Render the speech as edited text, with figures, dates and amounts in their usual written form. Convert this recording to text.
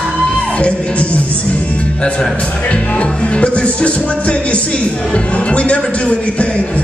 and easy. That's right. But there's just one thing, you see, we never do anything.